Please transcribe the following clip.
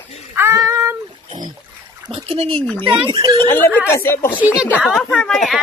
Bakit ka nanginginig? Alam mo kasi, Shinagawa for my